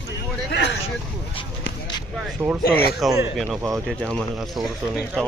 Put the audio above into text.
1651 રૂપિયાનો ભાવ છે આ માલના, 1651.